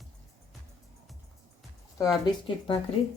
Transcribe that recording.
તો આ બિસ્કિટ ભાખરી.